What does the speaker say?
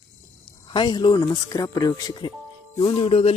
Hi, hello, ನಮಸ್ಕಾರ ಪ್ರಿಯ ವೀಕ್ಷಕರೇ. ಈ ಒಂದು ವಿಡಿಯೋದಲ್ಲಿ.